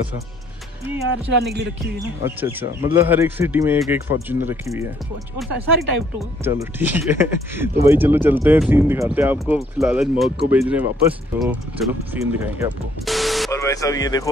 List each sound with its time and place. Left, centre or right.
1.3 s speech: right
2.0 s speech: centre
13.5 s speech: centre